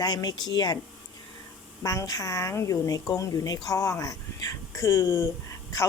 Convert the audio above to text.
ได้ไม่เครียด บางครั้งอยู่ในกรงอยู่ในคอกอ่ะ คือเขา